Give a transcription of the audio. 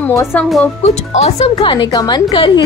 मौसम हो, कुछ औसम खाने का मन कर ही।